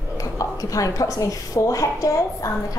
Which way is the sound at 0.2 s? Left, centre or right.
Left.